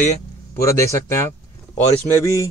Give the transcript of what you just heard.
ये पूरा देख सकते हैं आप। और इसमें भी।